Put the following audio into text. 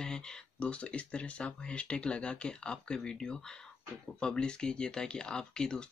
हैं। दोस्तों इस तरह से आप हैशटैग लगा के आपके वीडियो को पब्लिश कीजिए ताकि आपकी दोस्तों।